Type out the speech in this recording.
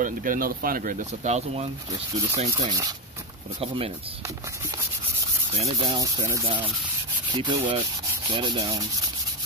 To get another finer grade, this 1001, just do the same thing for a couple minutes. Sand it down, sand it down, keep it wet, sand it down.